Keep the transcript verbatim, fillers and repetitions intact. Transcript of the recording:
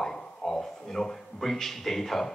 Of, you know, breached data.